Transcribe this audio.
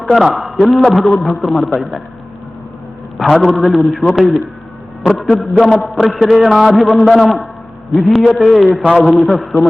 ನಮಸ್ಕಾರ ಎಲ್ಲ ಭಗವದ್ಭಕ್ತರು ಮಾಡ್ತಾ ಇದ್ದಾರೆ. ಭಾಗವತದಲ್ಲಿ ಒಂದು ಶ್ಲೋಕ ಇದೆ, ಪ್ರತ್ಯುದ್ಗಮ ಪ್ರಶ್ರೇಣಾಭಿವಂದನಂ ವಿಧೀಯತೆ ಸಾಧು ಮಿಥಸ್ಸು.